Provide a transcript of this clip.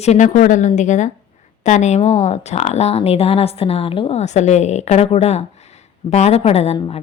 చిన్న కోడలు ఉంది కదా, తనేమో చాలా నిదానస్తురాలు, అసలు ఎక్కడ కూడా బాధపడదన్నమాట.